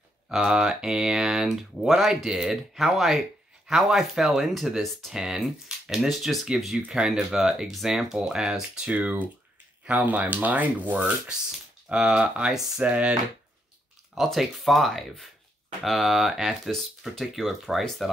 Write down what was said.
And what I did, how I fell into this 10, and this just gives you kind of an example as to how my mind works. I said, I'll take 5 at this particular price that